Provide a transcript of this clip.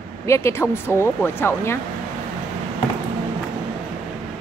Biết cái thông số của chậu nhá.